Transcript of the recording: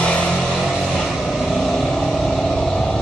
(no speech)